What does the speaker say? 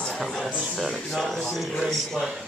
How much static service it is.